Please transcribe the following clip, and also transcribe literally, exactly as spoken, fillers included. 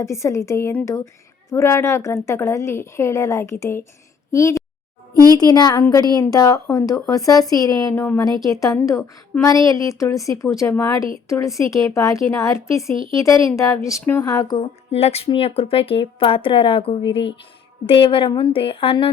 ಲಭಿಸಲಿದೆ ಎಂದು ಪುರಾಣ ಗ್ರಂಥಗಳಲ್ಲಿ ಹೇಳಲಾಗಿದೆ. ಈ ಈ ದಿನ ಅಂಗಡಿಯಿಂದ ಒಂದು ಹೊಸ ಸೀರೆಯನ್ನು ಮನೆಗೆ ತಂದು ಮನೆಯಲ್ಲಿ ತುಳಸಿ ಪೂಜೆ ಮಾಡಿ ತುಳಸಿಗೆ ಬಾಗಿನ ಅರ್ಪಿಸಿ, ಇದರಿಂದ ವಿಷ್ಣು ಹಾಗೂ ಲಕ್ಷ್ಮಿಯ ಕೃಪೆಗೆ ಪಾತ್ರರಾಗುವಿರಿ. ದೇವರ ಮುಂದೆ ಹನ್ನೊಂದು.